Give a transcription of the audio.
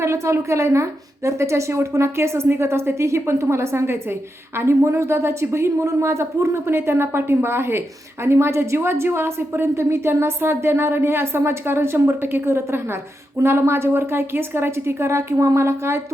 करायला चालू केलाय ना, तर त्याच्या शेवट पुन्हा केसच निघत असते, तीही पण तुम्हाला सांगायचं आहे. आणि मनोजदादाची बहीण म्हणून माझा पूर्णपणे त्यांना पाठिंबा आहे आणि माझ्या जीवात जीव असेपर्यंत मी त्यांना साथ देणार आणि समाजकारण 100% करत राहणार. कुणाला माझ्यावर काय केस करायची ती करा किंवा मला काय.